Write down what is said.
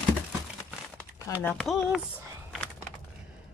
Pineapples.